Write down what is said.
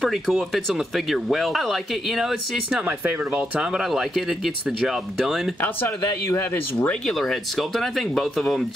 Pretty cool. It fits on the figure well. I like it. You know, it's not my favorite of all time, but I like it. It gets the job done. Outside of that, you have his regular head sculpt, and I think both of them